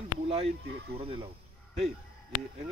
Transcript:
Hmuh laiin tih tur a ni lo. Hei ih eng.